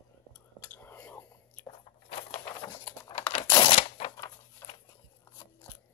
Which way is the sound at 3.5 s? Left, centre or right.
Left.